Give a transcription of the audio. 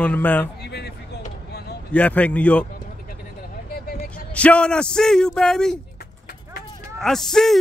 On the mound. Yaphank, New York. Sean, I see you, baby. I see you.